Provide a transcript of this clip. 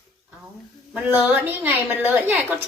เอามันเลอะนี่ไง มันเลอะเนี่ยก็